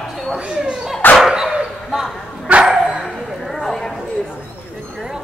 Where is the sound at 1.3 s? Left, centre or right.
Right.